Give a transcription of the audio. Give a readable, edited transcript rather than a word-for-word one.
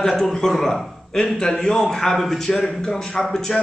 حرة. أنت اليوم حابب تشارك، بكرة مش حابب تشارك.